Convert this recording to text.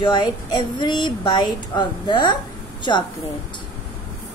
Enjoyed every bite of the chocolate.